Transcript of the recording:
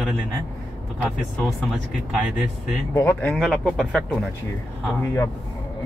लेना है तो काफी सोच समझ के कायदे से, बहुत एंगल आपको परफेक्ट होना चाहिए। हाँ। तो ही आप।